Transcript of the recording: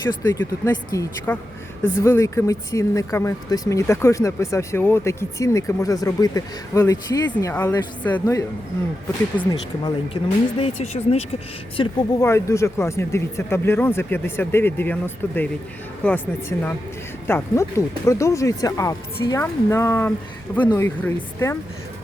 Що стоїть отут на стійчках з великими цінниками. Хтось мені також написав, що о, такі цінники можна зробити величезні, але ж все одно по типу знижки маленькі. Ну, мені здається, що знижки в Сільпо бувають дуже класні. Дивіться, таблерон за 59,99. Класна ціна. Так, ну тут продовжується акція на вино ігристе.